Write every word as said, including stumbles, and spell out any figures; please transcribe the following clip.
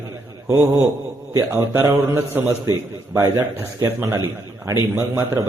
हो हो, ते अवतारावरूनच समजते, बायजा ठसक्यात म्हणाली. आणि मग मात्र.